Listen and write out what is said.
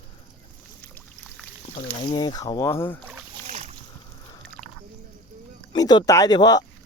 ปลาไหลไงเขาวะฮะ มีตัวตายดิพ่อ